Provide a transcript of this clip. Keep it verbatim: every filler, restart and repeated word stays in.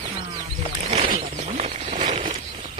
ห้าเดือนหกเดือนมั้ง